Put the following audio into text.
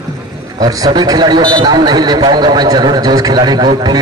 और सभी खिलाड़ियों का नाम नहीं ले पाऊंगा मैं, जरूर जो खिलाड़ी को।